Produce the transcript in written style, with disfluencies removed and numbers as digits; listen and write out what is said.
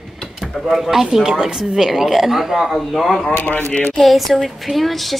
I think it looks very good. I bought a non-online game. Okay, so we've pretty much just